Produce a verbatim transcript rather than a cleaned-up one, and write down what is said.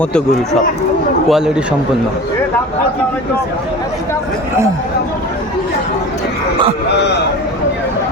মতো গরু সব কোয়ালিটি সম্পন্ন।